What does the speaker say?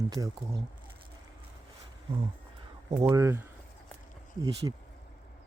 되었고 5월 20.